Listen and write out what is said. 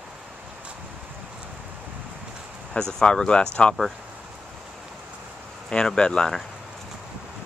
Has a fiberglass topper and a bed liner.